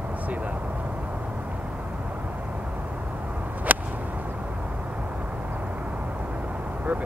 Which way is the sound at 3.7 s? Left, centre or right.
Right.